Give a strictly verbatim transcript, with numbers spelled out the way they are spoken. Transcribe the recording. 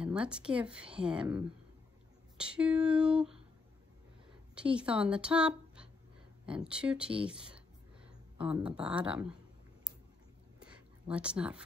And let's give him two teeth on the top and two teeth on the bottom. Let's not